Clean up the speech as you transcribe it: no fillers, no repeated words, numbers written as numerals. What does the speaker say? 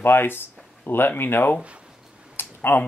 Advice, let me know.